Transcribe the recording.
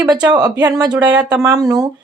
બચાવ અભિયાનમાં જોડાયેલા તમામનું.